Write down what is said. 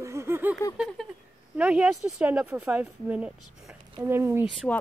No, he has to stand up for 5 minutes, and then we swap.